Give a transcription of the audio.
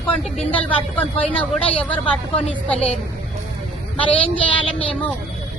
కొంటే బిందెలు పట్టుకొని పోయినా కూడా ఎవరు పట్టుకొని ఇస్తలేరు. మరి ఏం చేయాలి మేము?